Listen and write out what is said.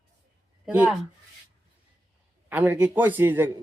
কি? আপনার কি কইছি যে?